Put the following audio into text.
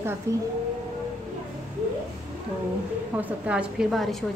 काफ़ी, तो हो सकता है आज फिर बारिश हो।